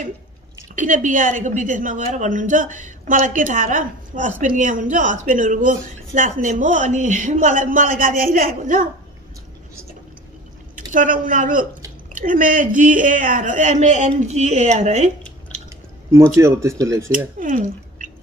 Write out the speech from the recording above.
किन बिगारेको विदेशमा गएर भन्नुहुन्छ। मलाई के थाहा र, हस्बेन्ड यहाँ हुन्छ, हस्बेन्डहरूको लास्ट नेम हो। अनि मलाई गाली आइरहेको हुन्छ, तर उनीहरू MAGAR MANGAR है। म चाहिँ अब त्यस्तो लेख्छु या।